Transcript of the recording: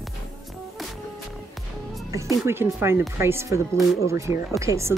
I think we can find the price for the blue over here. Okay, so